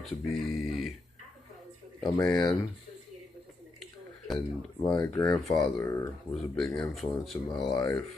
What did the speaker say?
To be a man, and my grandfather was a big influence in my life.